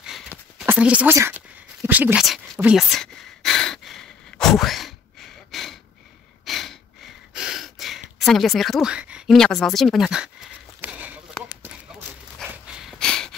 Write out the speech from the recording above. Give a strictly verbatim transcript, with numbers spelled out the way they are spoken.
Остановились у озера и пошли гулять в лес. Фух. Саня влез на верхотуру и меня позвал. Зачем, непонятно.